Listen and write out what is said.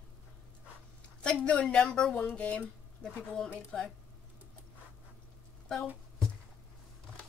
It's like the #1 game that people want me to play. So.